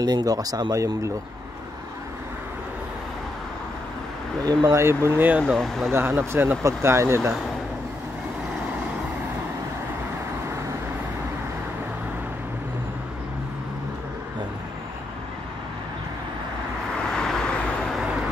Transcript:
Linggo kasama yung blue. Yung mga ibon ngayon, no, naghahanap sila ng pagkain nila.